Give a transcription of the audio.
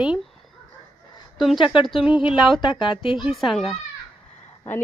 तुमच्याकडे तुम्ही ही लावता का तेही सांगा. आणि.